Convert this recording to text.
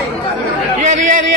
Here.